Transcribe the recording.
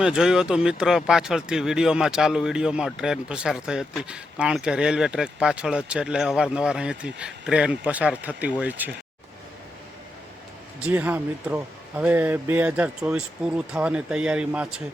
મેં જોયું હતું મિત્રો, પાછળથી વિડીયોમાં, ચાલુ વિડીયોમાં ટ્રેન પસાર થઈ હતી, કારણ કે રેલવે ટ્રેક પાછળ જ છે એટલે અવારનવાર અહીંથી ટ્રેન પસાર થતી હોય છે. જી હા મિત્રો, હવે 2024 પૂરું થવાની તૈયારીમાં છે.